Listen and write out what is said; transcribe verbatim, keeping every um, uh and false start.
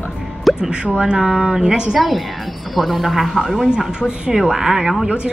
怎么说呢？你在学校里面活动都还好，如果你想出去玩，然后尤其是。